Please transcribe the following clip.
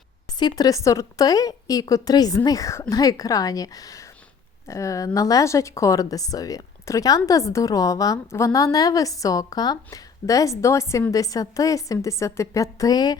Всі три сорти, і котрий з них на екрані, належать Кордесові. Троянда здорова, вона невисока, десь до 70-75.